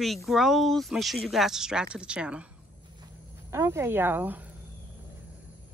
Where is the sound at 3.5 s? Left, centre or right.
Centre.